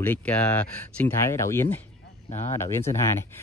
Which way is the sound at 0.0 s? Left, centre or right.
Centre.